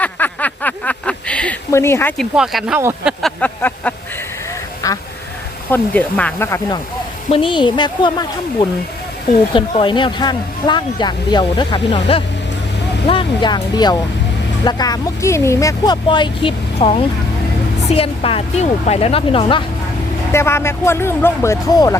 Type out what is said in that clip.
มื้อนี้หากินพ่อกันเฮา อ่ะ คนเยอะมากนะคะพี่น้อง มื้อนี้แม่ครัวมาทำบุญ ปู่เพิ่นปล่อยแนวทางล่างอย่างเดียวเด้อค่ะพี่น้องเด้อ ล่างอย่างเดียว แล้วก็เมื่อกี้นี้แม่ครัวปล่อยคลิปของเซียนป่าติ้วไปแล้วเนาะพี่น้องเนาะ แต่ว่าแม่ครัวลืมลงเบอร์โทร แล้